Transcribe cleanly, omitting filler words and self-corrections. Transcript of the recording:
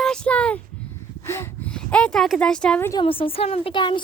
Arkadaşlar. Evet arkadaşlar, videomuzun sonunda gelmiş.